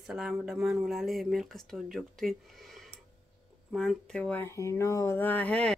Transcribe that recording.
Salaamo dhammaan walaalihii meel kastoo joogtiin. Maanta waa xinooda hee.